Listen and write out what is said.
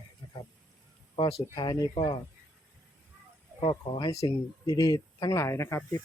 นะครับ ก็สุดท้ายนี้ก็ขอให้สิ่งดีๆทั้งหลายนะครับที่